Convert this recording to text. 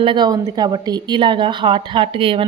చల్లగా ఉంది కాబట్టి ఇలాగా హాట్ హాట్గా ఏమైనా.